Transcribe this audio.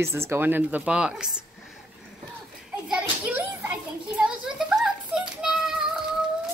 This is going into the box. Is that Achilles? I think he knows what the box is now.